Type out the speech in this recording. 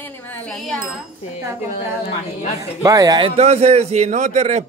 Vaya, entonces si no te respondo.